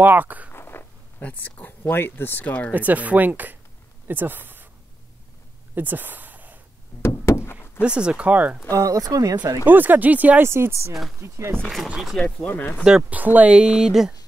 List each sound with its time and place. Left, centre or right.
0.0 s speech: right
0.5 s a sound: left
1.2 s speech: left
2.7 s speech: right
5.8 s a sound: right
7.0 s door: left
7.8 s speech: centre
8.7 s speech: right
9.7 s speech: right
10.5 s speech: right
13.1 s speech: centre